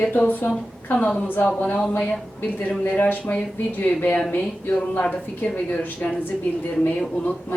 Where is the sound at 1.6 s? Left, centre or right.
Left.